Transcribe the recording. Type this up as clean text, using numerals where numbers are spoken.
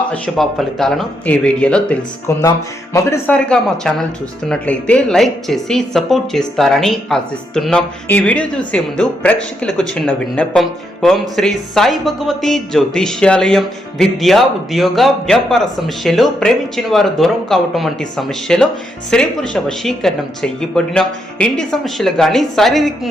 అశుభ ఫలితాలను ఈ వీడియోలో తెలుసుకుందాం. మొదటిసారిగా మా ఛానల్ చూస్తున్నట్లయితే లైక్ చేసి సపోర్ట్ చేస్తారని ఆశిస్తున్నాం. ఈ వీడియో చూసే ముందు ప్రేక్షకులకు చిన్న విన్నపం. ఓం శ్రీ సాయి భగవతి జ్యోతిష్యాలయం. విద్య, ఉద్యోగ, వ్యాపార సమస్యలు, ప్రేమించిన వారు దూరం కావటం వంటి సమస్యలు, స్త్రీ పురుష వశీకరణం చేయబడిన ఇంటి సమస్యలు కానీ శారీరకంగా